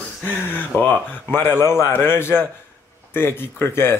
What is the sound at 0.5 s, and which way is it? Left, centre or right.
Speech, left.